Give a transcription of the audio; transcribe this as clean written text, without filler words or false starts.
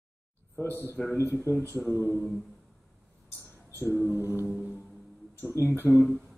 First, it's very difficult to include.